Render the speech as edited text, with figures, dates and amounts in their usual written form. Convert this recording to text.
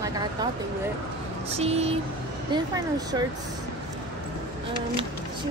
Like I thought they would. She didn't find no shorts. She